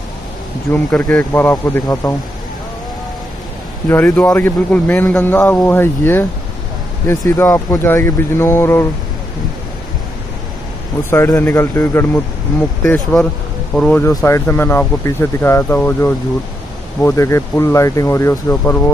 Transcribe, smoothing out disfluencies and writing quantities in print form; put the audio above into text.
Zoom करके एक बार आपको दिखाता हूँ। जो हरिद्वार की बिल्कुल मेन गंगा वो है ये सीधा आपको जाएगी बिजनौर और उस साइड से निकलती हुई गढ़ मुक्तेश्वर। और वो जो साइड से मैंने आपको पीछे दिखाया था वो जो झूठ वो देखे पुल लाइटिंग हो रही है उसके ऊपर, वो।